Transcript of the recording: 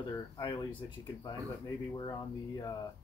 Other Islays that you can find, but maybe we're on the